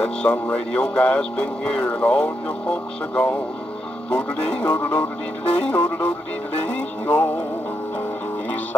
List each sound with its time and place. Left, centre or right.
0.0 s speech: centre
4.1 s music: centre